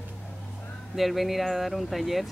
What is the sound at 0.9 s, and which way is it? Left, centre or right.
Speech, centre.